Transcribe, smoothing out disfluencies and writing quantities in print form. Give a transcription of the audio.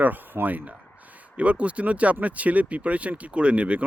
হয় না। এবার কোশ্চেন হচ্ছে আপনার ছেলে প্রিপারেশান কী করে নেবে? কারণ